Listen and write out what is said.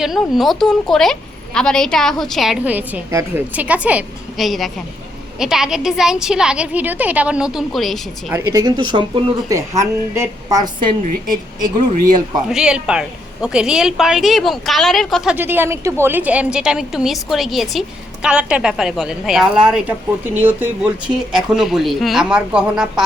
জন্য নতুন করে আবার এটা হচ্ছে অ্যাড হয়েছে। অ্যাড হয়েছে। ঠিক আছে, এই যে দেখেন, এটা আগের ডিজাইন ছিল আগের ভিডিওতে, এটা আবার নতুন করে এসেছে। আর এটা কিন্তু সম্পূর্ণরূপে 100% এগুলো real pearl. Real pearl, okay, real pearl দিয়ে। এবং কালারের কথা যদি আমি একটু বলি, যেটা আমি একটু মিস করে গিয়েছি, কালারটার ব্যাপারে বলেন ভাইয়া। কালার এটা প্রতিনিয়তই বলছি, এখনো বলি, আমার গহনা।